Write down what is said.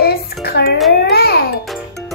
Is correct.